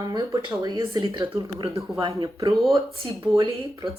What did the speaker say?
Ми почали з літературного редагування. Про ці болі, про